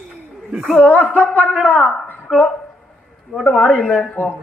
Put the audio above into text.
Close-up അല്ലടാ, ഇങ്ങോട്ട് മാറി ഇന്ന്.